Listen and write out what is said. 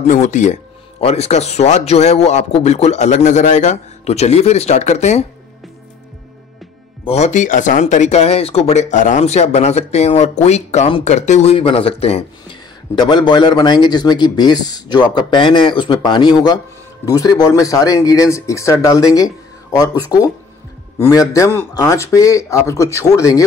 में होती है और इसका स्वाद जो है वो आपको बिल्कुल अलग नजर आएगा। तो चलिए फिर स्टार्ट करते हैं। बहुत ही आसान तरीका है, इसको बड़े आराम से आप बना सकते हैं और कोई काम करते हुए भी बना सकते हैं। डबल बॉयलर बनाएंगे जिसमें कि बेस जो आपका पैन है उसमें पानी होगा, दूसरे बॉल में सारे इंग्रेडिएंट्स एक साथ डाल देंगे और उसको मध्यम आंच पे आप उसको छोड़ देंगे।